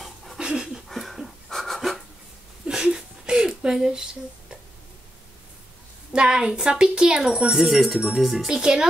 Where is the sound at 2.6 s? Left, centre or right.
Centre.